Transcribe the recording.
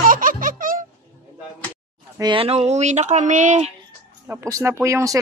Ayan, uuwi na kami. Tapos na po yung